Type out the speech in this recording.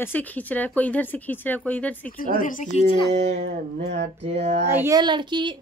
ऐसे खींच रहा है, कोई इधर से खींच रहा है, कोई इधर से खींच रहा है। ये लड़की।